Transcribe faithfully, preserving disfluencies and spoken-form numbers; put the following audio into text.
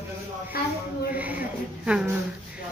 हाँ।